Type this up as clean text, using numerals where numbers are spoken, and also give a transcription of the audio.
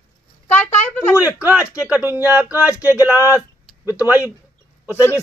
काय पे? पूरे कांच के कटुइयाँ, कांच के गिलास, वे तुम्हारी उसे भी।